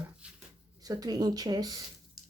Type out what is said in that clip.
So, 3 inches.